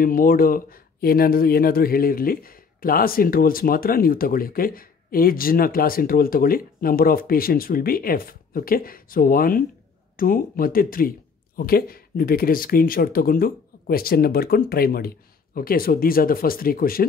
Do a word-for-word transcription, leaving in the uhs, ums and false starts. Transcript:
Mode ಏನಾದರೂ ಏನಾದರೂ ಹೇಳಿರಲಿ, class intervals ಮಾತ್ರ ನೀವು ತಗೊಳ್ಳಿ. ಓಕೆ, ಏಜ್ನ ಕ್ಲಾಸ್ ಇಂಟರ್ವಲ್ ತಗೊಳ್ಳಿ. Number of patients will be F. Okay, so one, two ಮತ್ತು ತ್ರೀ. ಓಕೆ, ನೀವು ಬೇಕಿದ್ರೆ ಸ್ಕ್ರೀನ್ಶಾಟ್ ತೊಗೊಂಡು ಕ್ವೆಶ್ಚನ್ನ ಬರ್ಕೊಂಡು ಟ್ರೈ ಮಾಡಿ. Okay, so these are the first three question.